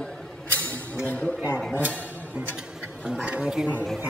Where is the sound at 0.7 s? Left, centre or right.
Left.